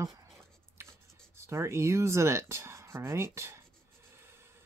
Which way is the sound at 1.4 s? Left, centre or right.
Right.